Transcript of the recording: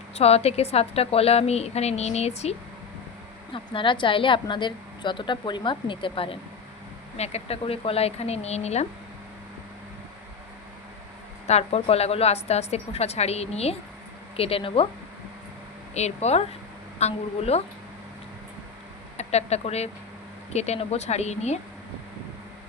6 থেকে 7টা কলা আমি এখানে নিয়ে নিয়েছি। আপনারা চাইলে আপনাদের যতটা পরিমাপ নিতে পারেন। আমি এক একটা করে কলা এখানে নিয়ে নিলাম। তারপর কলাগুলো আস্তে আস্তে খোসা ছাড়িয়ে নিয়ে কেটে নেব। এরপর আঙুরগুলো একটা একটা করে কেটে নেব ছাড়িয়ে নিয়ে।